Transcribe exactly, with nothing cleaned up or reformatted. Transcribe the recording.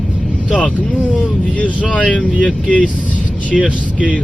Так, ну, в'їжджаємо в якийсь чешський.